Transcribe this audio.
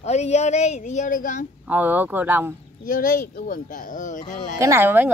Ôi đi vô đi, đi vô đi con. Ôi ôi cô đồng. Vô đi, cái quần trời ơi thôi là. Cái này mà mấy người.